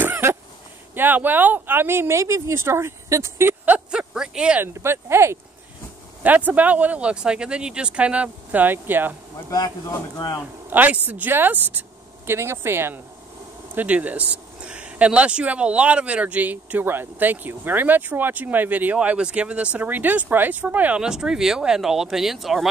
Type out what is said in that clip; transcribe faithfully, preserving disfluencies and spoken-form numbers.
Yeah, well, I mean, maybe if you started at the other end, but hey, that's about what it looks like. And then you just kind of, like, yeah. My back is on the ground. I suggest getting a fan to do this, unless you have a lot of energy to run. Thank you very much for watching my video. I was given this at a reduced price for my honest review, and all opinions are my